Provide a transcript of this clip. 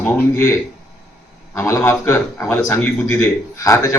सामावून घे, आम्हाला माफ कर, आम्हाला चांगली बुद्धी दे, हा त्याच्या.